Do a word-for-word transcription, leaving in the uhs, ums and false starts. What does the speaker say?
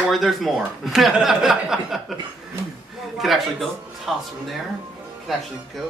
Worry, there's more. You could actually go toss from there. You could actually go.